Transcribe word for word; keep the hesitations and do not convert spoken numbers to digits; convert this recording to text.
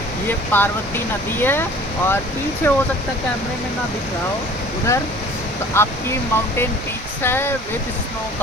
ये पार्वती नदी है और पीछे हो सकता है कैमरे में ना दिख रहा हो उधर तो आपकी माउंटेन पीक्स है विद स्नो।